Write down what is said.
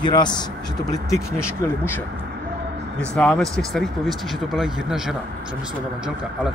Výraz, že to byly ty kněžky Libuše. My známe z těch starých pověstí, že to byla jedna žena, Přemyslova manželka, ale